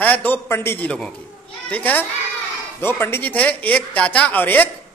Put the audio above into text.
है दो पंडित जी लोगों की, ठीक है। दो पंडित जी थे, एक चाचा और एक।